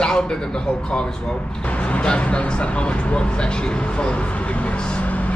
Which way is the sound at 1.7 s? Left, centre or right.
Left.